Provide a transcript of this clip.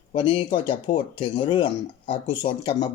วันนี้ก็จะพูดถึงเรื่องอกุศลกรรม